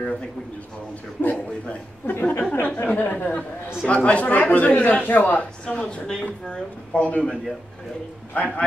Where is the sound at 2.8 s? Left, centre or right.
Left.